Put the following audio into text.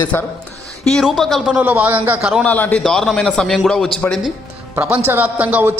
చేశారు. ఈ రూపకల్పనలో భాగంగా కరోనా లాంటి దారుణమైన సమయం కూడా వచ్చి పడింది. ప్రపంచవ్యాప్తంగా.